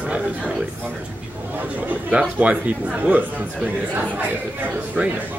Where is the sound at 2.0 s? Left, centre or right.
Centre.